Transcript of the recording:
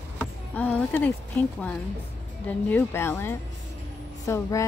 Oh, look at these pink ones. The New Balance. So red.